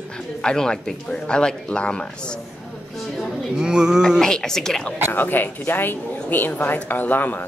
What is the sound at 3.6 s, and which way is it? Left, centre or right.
Speech, centre.